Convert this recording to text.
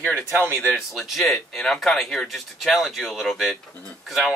Here to tell me that it's legit, and I'm kind of here just to challenge you a little bit because I